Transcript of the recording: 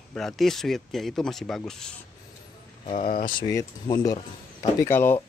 Berarti switchnya itu masih bagus, switch mundur. Tapi kalau